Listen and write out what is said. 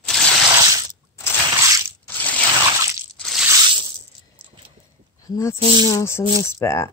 Nothing else in this batch.